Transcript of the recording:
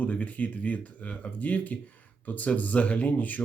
Відхід від Авдіївки, то це взагалі нічого.